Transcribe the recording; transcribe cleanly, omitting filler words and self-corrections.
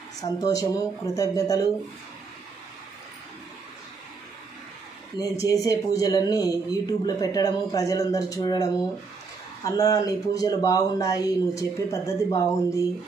సంతోషము, కృతజ్ఞతలు. నేను చేసే పూజలన్నీ యూట్యూబ్లో పెట్టడము, ప్రజలందరూ చూడడము, అన్న నీ పూజలు బాగున్నాయి, నువ్వు చెప్పే పద్ధతి బాగుంది.